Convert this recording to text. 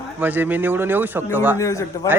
म्हणजे मी निवडून येऊ शकतो बा. निवडून येऊ शकतो.